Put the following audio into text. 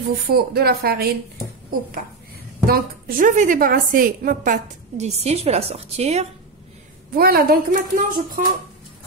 Vous faut de la farine ou pas. Donc, je vais débarrasser ma pâte d'ici, je vais la sortir. Voilà, donc maintenant je prends.